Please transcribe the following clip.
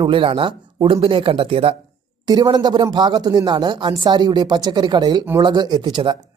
ഉള്ളിലാണ് ഉടുമ്പിനെ കണ്ടെത്തിയത്. തിരുവനന്തപുരം ഭാഗത്തു നിന്നാണ് അൻസാരിയുടെ പച്ചക്കറിക്കടയിൽ മുളക് എത്തിച്ചത്.